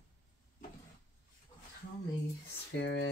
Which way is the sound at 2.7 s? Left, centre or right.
Left.